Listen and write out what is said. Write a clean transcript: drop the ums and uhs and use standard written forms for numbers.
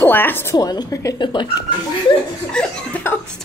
Last one where it like bounced.